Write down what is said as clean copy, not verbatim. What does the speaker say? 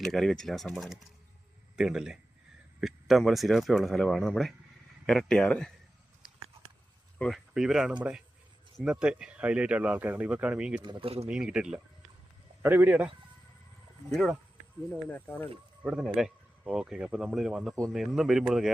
ഇല്ല, കറി വെച്ചില്ല ആ സംഭവം. ഇത് കണ്ടല്ലേ, ഇഷ്ടം പോലെ സിലോപ്പിയുള്ള സ്ഥലമാണ് നമ്മുടെ ഇരട്ടയാറ്. അപ്പോൾ ഇവരാണ് നമ്മുടെ ഇന്നത്തെ ഹൈലൈറ്റ് ആയിട്ടുള്ള ആൾക്കാരാണ്. ഇവർക്കാണ് മീൻ കിട്ടുന്നത്, മറ്റവർക്ക് മീൻ കിട്ടിയിട്ടില്ല. എവിടെ വീഡിയോ? എടാ വീഡിയോടാ ഇവിടെ തന്നെ അല്ലേ? ഓക്കെ. അപ്പോൾ നമ്മൾ വന്നപ്പോൾ ഒന്ന് എന്നും വരുമ്പോൾ.